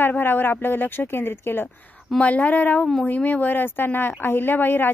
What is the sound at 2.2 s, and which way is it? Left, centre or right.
A woman's voice, left.